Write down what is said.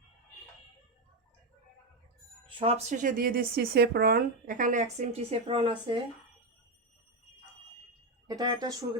সব শেষে দিয়ে দিচ্ছি সেফরন। এখানে 1 চিমটি সেফরন আছে। এটা একটা।